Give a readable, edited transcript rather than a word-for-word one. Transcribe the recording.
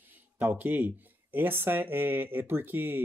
Tá ok? Essa é porque.